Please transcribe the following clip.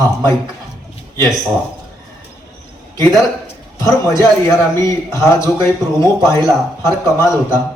हा mic. Yes. Kedar, फार मजा आली यार. आम्ही हा जो काही प्रोमो पाहिला, फार कमाल होता.